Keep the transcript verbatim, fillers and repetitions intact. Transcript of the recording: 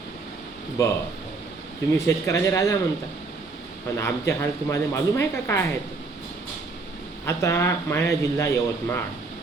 बर, तुम्ही शेतकऱ्याचे राजा म्हणता, पण आमचे हाल तुम्हाला मालूम आहे का काय आहेत? आता माया जिल्हा यवतमाळ.